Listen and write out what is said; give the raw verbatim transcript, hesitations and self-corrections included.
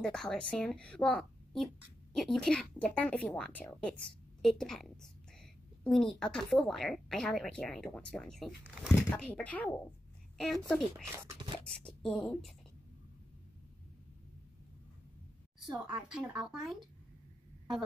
The color sand. Well, you, you, you can get them if you want to. It's, it depends. We need a cup full of water. I have it right here and I don't want to spill anything. A paper towel and some paper. Let's get into the video. So I've kind of outlined. I have a